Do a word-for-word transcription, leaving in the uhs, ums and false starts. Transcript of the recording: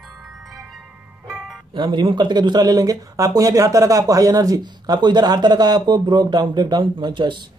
हम रिमूव करते के दूसरा ले लेंगे। आपको यहाँ पे हर तरह का आपको हाई एनर्जी, आपको इधर हर तरह का आपको broke down break down my choice.